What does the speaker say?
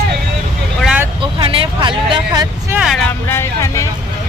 ওরা ওখানে ফালুদা খাচ্ছে আর আমরা এখানে।